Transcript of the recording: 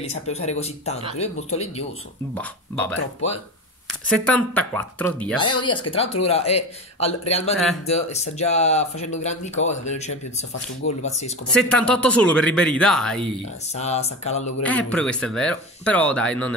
Li sappia usare così tanto. Lui è molto legnoso. Bah, vabbè. Troppo, eh. 74 Diaz. Mariano Diaz, che tra l'altro ora è al Real Madrid e sta già facendo grandi cose. Almeno in Champions ha fatto un gol pazzesco. 78 solo per Ribéry, dai. Sta calando pure lui. Pure questo è vero. Però dai, non è